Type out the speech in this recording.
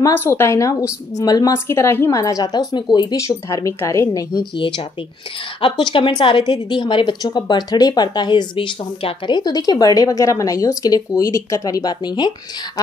मलमास होता है ना, उस मलमास की तरह ही माना जाता है, उसमें कोई भी शुभ धार्मिक कार्य नहीं किए जाते। अब कुछ कमेंट्स आ रहे थे, दीदी हमारे बच्चों का बर्थडे पड़ता है इस बीच, तो हम क्या करें? तो देखिए, बर्थडे वगैरह मनाइए, उसके लिए कोई दिक्कत वाली बात नहीं है।